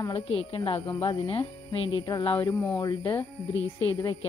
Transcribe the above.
നമ്മൾ കേക്ക് ഉണ്ടാക്കുമ്പോൾ അതിന് വേണ്ടിയിട്ടുള്ള ഒരു മോൾഡ് ഗ്രീസ് ചെയ്ത് വെക്കൽ.